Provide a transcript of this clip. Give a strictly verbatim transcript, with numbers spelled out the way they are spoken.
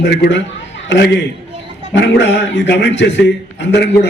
అందరికి కూడా. అలాగే మనం కూడా ఇది గమనించేసి అందరం కూడా.